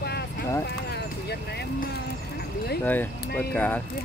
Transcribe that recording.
Đấy. Đây, tất cả.